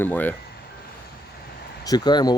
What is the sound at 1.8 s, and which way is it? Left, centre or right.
Speech, centre.